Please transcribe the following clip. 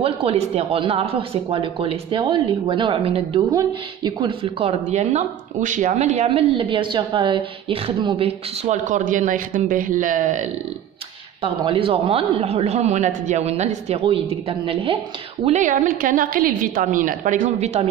الكوليسترول. نعرفوه c'est quoi le cholestérol، اللي هو نوع من الدهون يكون في ال corps ديالنا. واش يعمل؟ يعمل bien sûr يخدموا به، soit ال corps ديالنا يخدم به، pardon، les hormones، الهرمونات ديالنا، les stéroïdes قدامنا لهي، ولا يعمل كناقل الفيتامينات، par exemple vitamine.